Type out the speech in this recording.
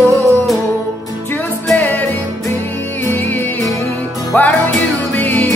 Just let it be. Why don't you be?